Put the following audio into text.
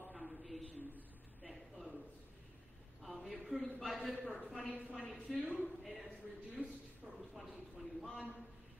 Congregations that closed. We approved the budget for 2022, and it's reduced from 2021.